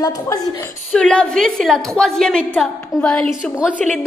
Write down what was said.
Se laver, c'est la troisième étape. On va aller se brosser les dents.